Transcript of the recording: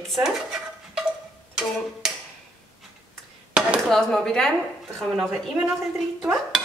Darum ich lasse mal bei dem, da kann man nachher immer noch ein bisschen rein tun.